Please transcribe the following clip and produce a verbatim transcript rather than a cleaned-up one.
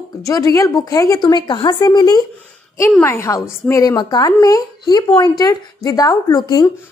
जो real book है ये तुम्हें कहाँ से मिली? In my house, मेरे मकान में। He pointed without looking.